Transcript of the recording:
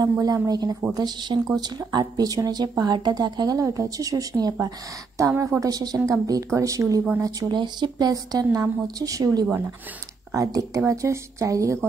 বলে আমরা এখানে ফটো সেশন করছিলাম। আর পেছনে যে পাহাড়টা দেখা গেল ওটা হচ্ছে শুশুনিয়া পাহাড়। তো আমরা photo session complete করে শিউলিবনা চলে এসেছি। প্লেসটার নাম হচ্ছে শিউলিবনা। আর দেখতে পাচ্ছ চারিদিকে।